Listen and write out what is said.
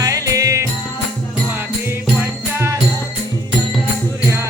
राहिले. वाती पंचारती सूर्या.